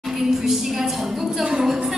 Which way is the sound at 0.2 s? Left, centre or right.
Centre.